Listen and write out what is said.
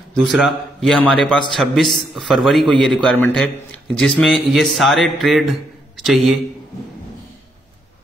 दूसरा, ये हमारे पास 26 फरवरी को ये रिक्वायरमेंट है जिसमें ये सारे ट्रेड चाहिए।